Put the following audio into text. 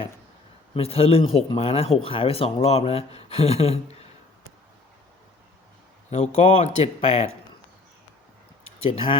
8ไม่ทะลึ่ง6มานะ6หายไป2รอบนะ แล้วก็78 75